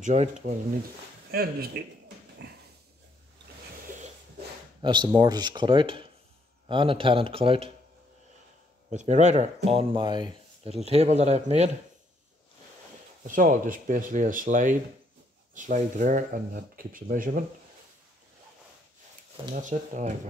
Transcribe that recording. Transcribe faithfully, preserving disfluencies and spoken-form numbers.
Joint was neat. And just need. That's the mortise cut out and a tenon cut out with my router on my little table that I've made. It's all just basically a slide, slide there, and that keeps the measurement. And that's it. I've